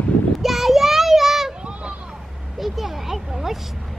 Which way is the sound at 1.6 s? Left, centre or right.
Right.